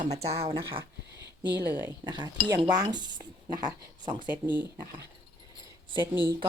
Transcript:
รรมเจ้านะคะ นี่เลยนะคะ ที่ยังว่าง นะคะสองเซตนี้นะคะ เซตนี้ก็